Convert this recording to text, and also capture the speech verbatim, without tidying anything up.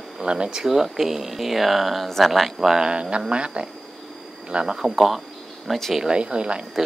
Là nó chứa cái uh, dàn lạnh và ngăn mát đấy là nó không có, nó chỉ lấy hơi lạnh từ.